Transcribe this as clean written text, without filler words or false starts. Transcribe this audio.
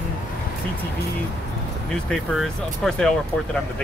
CTV, newspapers. Of course, they all report that I'm the